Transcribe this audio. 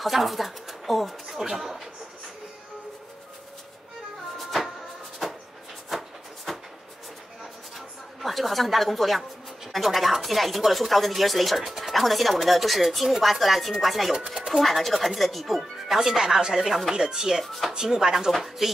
好像很复杂哦。OK。哇，这个好像很大的工作量。观众大家好，现在已经过了 2000 years later，然后呢，现在我们的就是青木瓜色拉的青木瓜，现在有铺满了这个盆子的底部，然后现在马老师还在非常努力的切青木瓜当中，所以。